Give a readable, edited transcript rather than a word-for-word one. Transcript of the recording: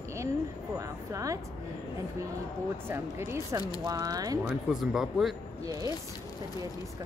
In for our flight, and we bought some goodies, some wine. Wine for Zimbabwe? Yes, but we at least got